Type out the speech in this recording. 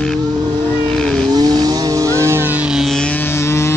(no speech)